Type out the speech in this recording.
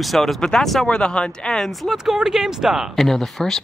Sodas, but that's not where the hunt ends. Let's go over to GameStop. And now the first